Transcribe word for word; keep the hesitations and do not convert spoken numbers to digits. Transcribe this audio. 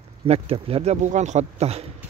Мәктәпләр дә булган, хәтта.